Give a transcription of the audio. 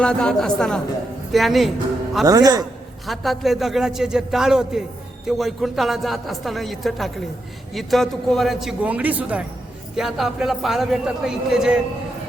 जात असताना त्याने आपल्या हातातले दगडाचे जे टाळ होते ते वैकुंठाला जात असताना इथं टाकले. इथं तुकोबारायांची घोंगडी सुद्धा आहे, ते आता आपल्याला पाहायला भेटत नाही. इथले जे